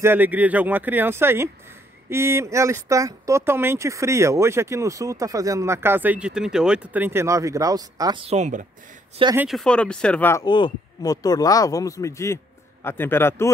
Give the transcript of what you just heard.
A alegria de alguma criança aí. E ela está totalmente fria. Hoje aqui no sul está fazendo na casa aí de 38, 39 graus à sombra. Se a gente for observar o motor lá, vamos medir a temperatura.